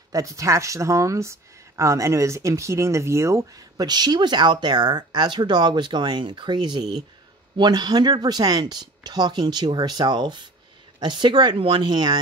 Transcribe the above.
that's attached to the homes, and it was impeding the view. But she was out there as her dog was going crazy, 100% talking to herself, a cigarette in one hand.